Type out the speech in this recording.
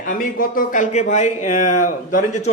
আমি গতকালকে ভাই ধরেন যে।